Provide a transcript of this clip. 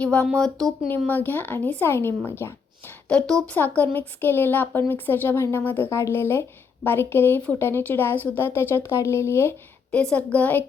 किंवा मग तूप निम्मं घ्या आणि साय निम्मं घ्या. तर तूप साखर मिक्स केलेलं आपण मिक्सरच्या भांड्यामध्ये काढलेलं आहे. बारीक केलेली फुटाण्याची डाळसुद्धा त्याच्यात काढलेली आहे. ते सगळं एक.